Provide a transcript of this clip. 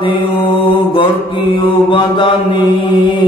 দিও ঘর কিও বাঁধানি।